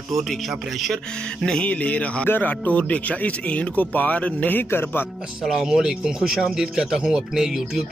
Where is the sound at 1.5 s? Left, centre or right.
Left.